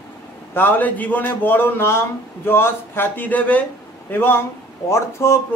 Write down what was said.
তাহলে জীবনে বড় নাম, যশ, খ্যাতি দেবে এবং অর্থ।